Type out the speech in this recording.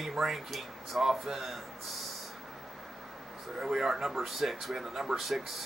Team rankings, offense. So there we are at number 6. We had the number 6